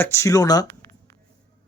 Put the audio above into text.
ছিল না।